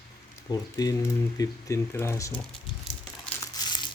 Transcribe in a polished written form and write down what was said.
14, 15 piraso.